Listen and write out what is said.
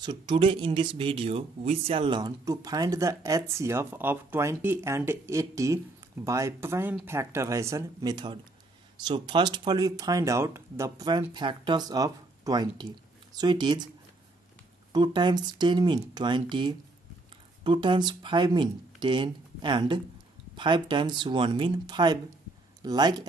So today in this video we shall learn to find the HCF of 20 and 80 by prime factorization method. So first of all we find out the prime factors of 20. So it is 2 times 10 mean 20, 2 times 5 mean 10 and 5 times 1 mean 5. Like